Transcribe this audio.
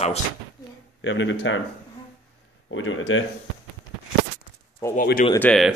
House? Yeah. You having a good time? Uh-huh. What are we doing today? What are we doing today?